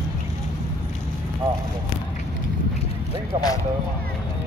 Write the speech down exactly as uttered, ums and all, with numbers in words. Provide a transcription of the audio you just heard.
Wing Commander.